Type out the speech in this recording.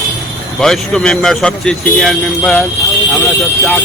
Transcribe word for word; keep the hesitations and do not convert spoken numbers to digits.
বয়স্ক মেম্বার, সবচেয়ে senior member, আমরা সব চা।